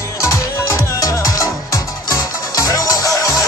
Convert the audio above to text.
(no speech)